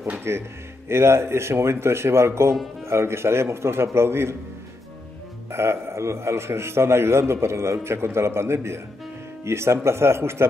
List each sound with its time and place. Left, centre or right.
0.3 s a man's voice: right
5.5 s a man's voice: right